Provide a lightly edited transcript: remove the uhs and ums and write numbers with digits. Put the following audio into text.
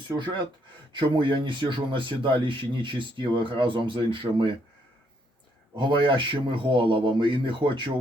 Сюжет, чому я не сижу на седалищі нечестивых разом з іншими говорящими головами і не хочу.